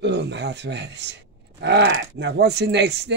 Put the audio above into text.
Oh, my arthritis. All right, now what's the next step?